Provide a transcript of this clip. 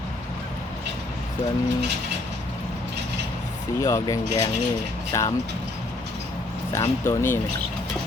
ส่วนสีออกแดงๆนี่สามตัวนี้นะ